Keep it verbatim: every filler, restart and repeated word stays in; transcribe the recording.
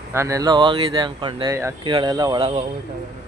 ನಾನೆಲ್ಲ ಹೋಗಿದೆ ಅಂದ್ಕೊಂಡೆ, ಹಕ್ಕಿಗಳೆಲ್ಲ ಒಳಗೆ ಹೋಗ್ಬಿಟ್ಟವೆ.